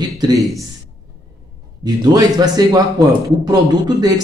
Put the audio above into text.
De 3 de 2 vai ser igual a quanto? O produto deles.